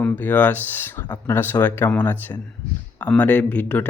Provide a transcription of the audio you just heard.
Viewers, আপনারা সবাই কেমন আছেন? আমার এই ভিডিওটা।